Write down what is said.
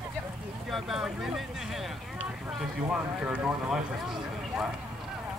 He's got about a minute and a half. Number 61, Jared Norton, the license for the finish flag.